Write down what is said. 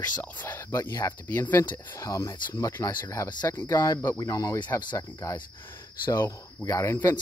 Yourself, but you have to be inventive. It's much nicer to have a second guy, but we don't always have second guys. So we got to invent.